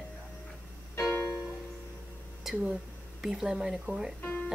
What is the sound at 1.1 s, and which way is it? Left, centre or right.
Music, left.